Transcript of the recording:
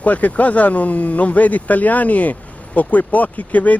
Qualche cosa non vedi italiani o quei pochi che vedi.